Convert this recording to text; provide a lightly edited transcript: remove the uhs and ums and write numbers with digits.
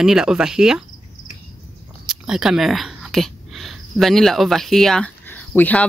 Vanilla over here. My camera, okay. Vanilla over here. We have